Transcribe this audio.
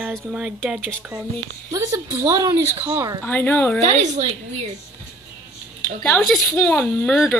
Guys, my dad just called me. Look at the blood on his car. I know, right? That is, like, weird. Okay. That was just full-on murder.